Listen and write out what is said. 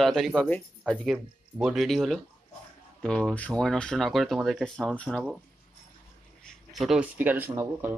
তাড়াতাড়ি পাবে। আজকে বোর্ড রেডি হলো, তো সময় নষ্ট না করে তোমাদেরকে সাউন্ড শোনাবো, ছোটো স্পিকারে শোনাবো, কারণ।